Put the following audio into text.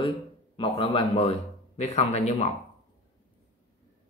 1 là bằng 10, viết 0 ta nhớ 1.